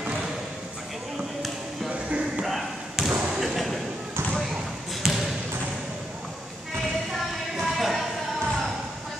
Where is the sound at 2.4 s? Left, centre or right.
Centre.